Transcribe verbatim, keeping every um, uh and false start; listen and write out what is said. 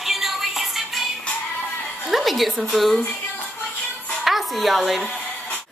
Let me get some food. I'll see y'all later.